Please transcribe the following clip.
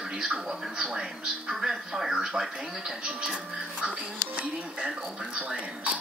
Go up in flames. Prevent fires by paying attention to cooking, heating, and open flames.